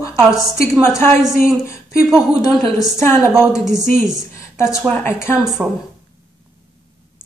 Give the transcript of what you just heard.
Are stigmatizing people who don't understand about the disease. That's where I come from.